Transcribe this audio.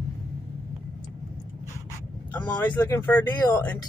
I'm always looking for a deal, and